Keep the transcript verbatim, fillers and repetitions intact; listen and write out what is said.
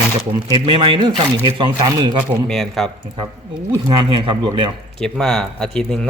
ครับผมเห็ดใหม่ๆเด้อครับนี่เห็ดสองสามมือครับผม แม่นครับ นี่ครับอุ้ยงามแฮงครับลวกแล้ว เก็บมาอาทิตย์หนึ่ง